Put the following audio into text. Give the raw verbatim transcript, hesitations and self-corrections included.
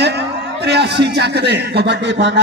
तिरासी चक दे। कबड्डी पाना।